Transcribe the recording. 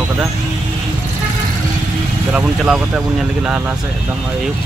ᱠᱟᱫᱟ᱾ ᱫᱮᱞᱟ ᱵᱚᱱ ᱪᱟᱞᱟᱣ ᱠᱟᱛᱮ ᱵᱚᱱ ᱧᱮᱞ ᱞᱮᱜᱮ ᱞᱟᱦᱟ ᱞᱟᱦᱟ ᱥᱮᱫ ᱮᱠᱫᱚᱢ ᱟᱹᱭᱩᱵ᱾